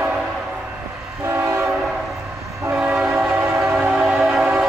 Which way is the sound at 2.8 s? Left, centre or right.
Right.